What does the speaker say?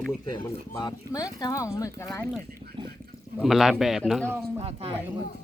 หมึกแท้มันบาด หมึกกะห้องหมึกกะหลายหมึก มันหลายแบบเนาะ ดองหมึกกล้วยหมึก